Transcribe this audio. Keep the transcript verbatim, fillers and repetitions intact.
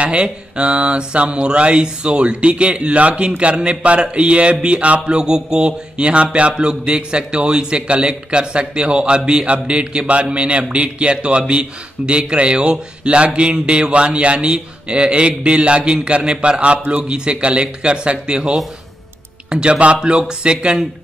है samurai soul, ठीक है। लॉगिन करने पर यह भी आप लोगों को यहाँ पे आप लोग देख सकते हो, इसे कलेक्ट कर सकते हो। अभी अपडेट के बाद मैंने अपडेट किया तो अभी देख रहे हो login day one, यानी एक day log in करने पर आप लोग इसे कलेक्ट कर सकते हो। जब आप लोग सेकंड।